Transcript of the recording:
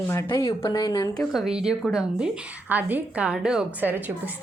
అనమాట. ఈ ఉపనయనానికి ఒక వీడియో కూడా ఉంది, అది కార్డు ఒకసారి చూపిస్తాను.